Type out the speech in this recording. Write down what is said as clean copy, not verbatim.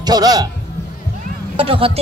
Tsaug na.